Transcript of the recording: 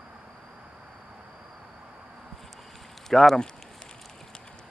Got him.